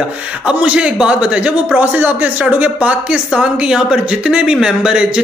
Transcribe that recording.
अब मुझे एक बात बताइए, जब वो प्रोसेस आपके स्टार्ट हो गया, पाकिस्तान के यहाँ पर जितने भी मेंबर है,